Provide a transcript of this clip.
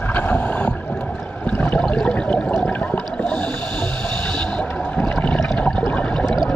(no speech)